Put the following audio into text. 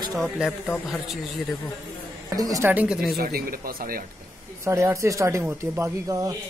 Desktop, laptop, हर चीज़। ये देखो starting कितने से होती है? मेरे पास 8.5 का। 8.5 से स्टार्टिंग होती है। बाकी का।